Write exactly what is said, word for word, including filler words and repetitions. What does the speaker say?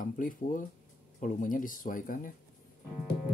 Ampli full, volumenya disesuaikan ya.